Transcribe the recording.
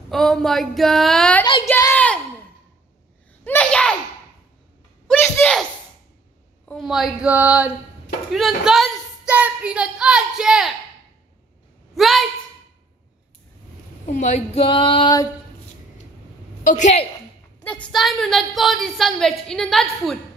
Oh my god, again! Mickey! What is this? Oh my god. You don't step in an armchair! Right? Oh my god. Okay, next time you're not going in sandwich in a nut food.